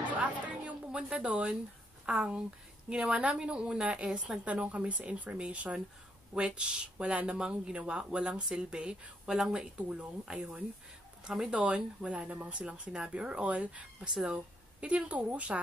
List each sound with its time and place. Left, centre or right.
0.2 s music: right
2.0 s speech: right
9.8 s speech: right
14.1 s speech: centre
14.8 s speech: right